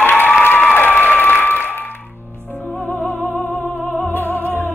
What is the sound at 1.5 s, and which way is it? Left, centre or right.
Music, left.